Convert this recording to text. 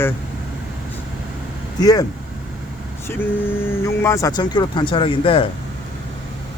DM 16만 4천 km 탄 차량인데.